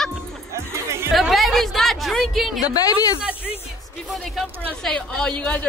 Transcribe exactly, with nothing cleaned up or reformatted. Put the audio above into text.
The baby's not drinking. The baby is not drinking. Before they come for us, say, oh, you guys are.